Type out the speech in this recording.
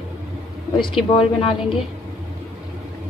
और इसकी बॉल बना लेंगे।